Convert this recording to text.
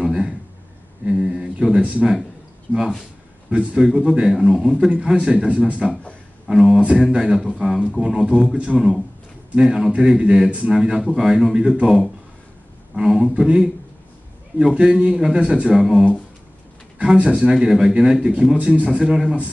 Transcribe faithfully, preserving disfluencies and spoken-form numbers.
のね、えー、兄弟姉妹は無事ということで、あの本当に感謝いたしました。あの仙台だとか向こうの東北地方の、ね、あのテレビで津波だとかああいうのを見ると、あの本当に余計に私たちはもう感謝しなければいけないっていう気持ちにさせられます。